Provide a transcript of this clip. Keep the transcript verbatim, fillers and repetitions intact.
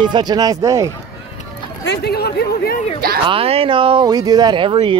It's such a nice day. I think a lot of people will be out here. I know, we do that every year.